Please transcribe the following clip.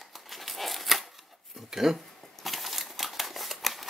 Okay.